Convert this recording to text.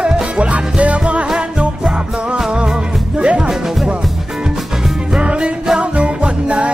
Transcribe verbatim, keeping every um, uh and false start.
Well, I never had no problem. Yeah, no problem. Burning down the one night.